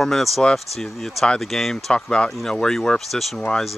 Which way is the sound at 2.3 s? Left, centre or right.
Centre.